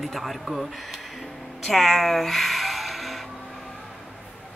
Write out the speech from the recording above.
Letargo. Cioè.